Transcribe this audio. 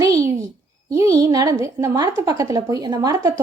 அதே யூஇ நடந்து அந்த மரத்து பக்கத்தில் போய் அந்த மரத்தை